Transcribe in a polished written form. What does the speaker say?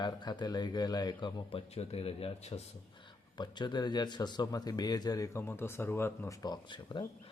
ખાતે લઈ ગયેલા એકમો 75,600. 75,600માંથી 2,000 એકમો તો શરૂઆતનો સ્ટોક છે, બરાબર.